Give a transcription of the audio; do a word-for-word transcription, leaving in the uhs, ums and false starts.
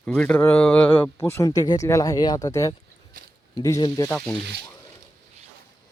Weeder पुसून ते घेतलेलं आहे. आता त्यात डिझेल ते टाकून घेऊ.